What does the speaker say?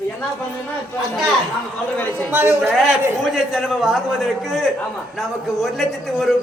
என்ன பண்ணுன்னா இப்ப நாம சொல்ற வேலையை செய்யணும். இந்த பூஜை செலவு வாங்குவதற்கு ஆமா. நமக்கு 1,01,000.